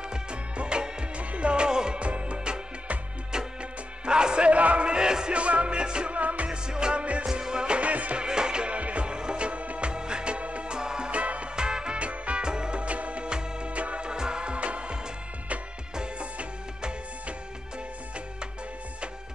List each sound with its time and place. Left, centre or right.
0.1 s music: right
2.0 s music: right
4.0 s music: right
6.1 s music: right
6.5 s music: right
7.2 s music: centre; by 8.2 s right
8.2 s music: centre
11.1 s music: right
11.5 s music: right
14.1 s music: centre